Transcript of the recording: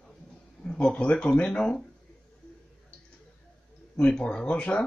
Un poco de comino, muy poca cosa.